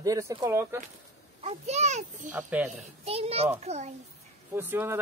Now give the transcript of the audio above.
Você coloca a pedra. Tem mais coisa. Funciona.